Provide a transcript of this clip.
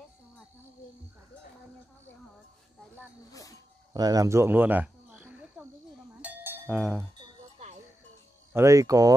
Lại làm ruộng luôn à? À. Ở đây có.